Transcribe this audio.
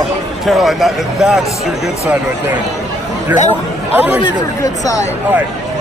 Caroline, that's your good side right there. All of it's your good side. All right.